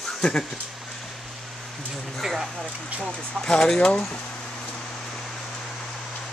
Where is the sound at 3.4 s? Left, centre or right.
Centre.